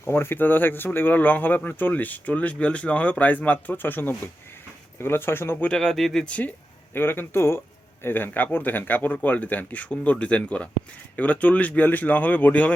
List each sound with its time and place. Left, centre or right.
0.0 s speech: left
5.6 s speech: centre
6.9 s speech: left